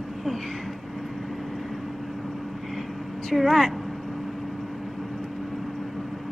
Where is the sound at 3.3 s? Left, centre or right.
Centre.